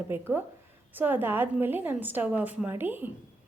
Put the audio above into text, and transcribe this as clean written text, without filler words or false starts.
ಬೇಕು. ಸೊ ಅದಾದಮೇಲೆ ನಾನು ಸ್ಟವ್ ಆಫ್ ಮಾಡಿ.